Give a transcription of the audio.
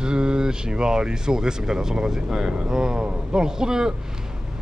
通信はありそうですみたいな、そんな感じ。はいはい。うん。だからここで。